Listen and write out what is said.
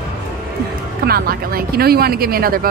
Come on, Locket Link. You know you want to give me another